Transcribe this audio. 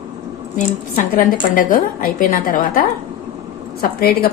మేము సంక్రాంతి పండుగ అయిపోయిన తర్వాత సపరేట్గా.